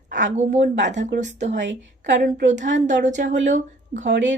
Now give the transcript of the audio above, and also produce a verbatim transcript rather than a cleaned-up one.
আগমন বাধাগ্রস্ত হয়, কারণ প্রধান দরজা হল ঘরের।